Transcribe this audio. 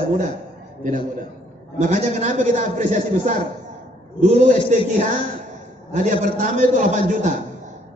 Mudah, tidak mudah. Makanya kenapa kita apresiasi besar. Dulu STQH hadiah pertama itu 8 juta.